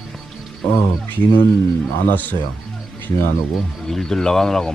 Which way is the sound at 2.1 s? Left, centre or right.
Left.